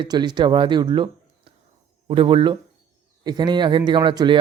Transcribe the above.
40 টাকা ভাড়া দিয়ে উঠে পড়লো। এখানেই এখান থেকে আমরা চলে।